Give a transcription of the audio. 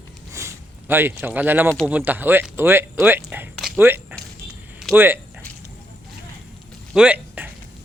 Ay, saan ka na naman pupunta? Uwi, uwi, uwi, uwi, uwi, uwi.